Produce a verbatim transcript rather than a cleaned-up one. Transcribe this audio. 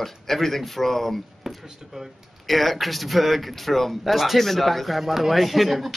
Everything from Chris de Burgh. Yeah, Chris de Burgh from Black That's Tim in the Sabbath. background, by the way. Tim.